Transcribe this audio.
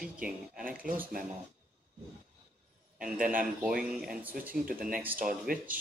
Speaking, and I close my mouth. And then I'm going and switching to the next thought, which